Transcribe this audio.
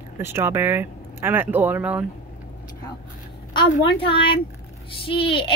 The strawberry. I meant the watermelon. Oh. One time, she